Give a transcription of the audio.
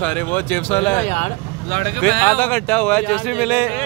सारे वो चिप्स वाला है यार, आधा घंटा हुआ है चिप्स नहीं मिले।